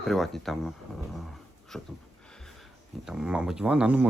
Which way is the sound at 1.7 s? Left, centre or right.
Centre.